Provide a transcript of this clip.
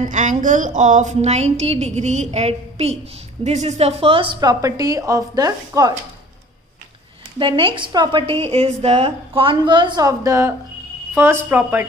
Angle of 90 degree at P. This is the first property of the chord. The next property is the converse of the first property.